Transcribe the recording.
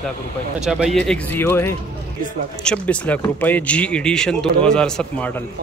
लाख रुपए। अच्छा भाई, ये एक जियो है, 26 लाख रुपए, जी एडिशन 2007 मॉडल।